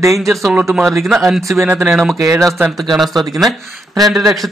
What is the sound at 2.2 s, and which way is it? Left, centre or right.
Speech, right.